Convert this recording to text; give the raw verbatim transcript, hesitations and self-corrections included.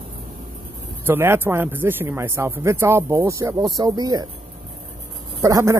So that's why I'm positioning myself. If it's all bullshit, well, so be it. But I'm gonna